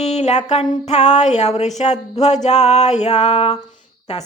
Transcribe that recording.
ನೀಲಕಂಠಾಯ ವೃಷಧ್ವಜಾಯ.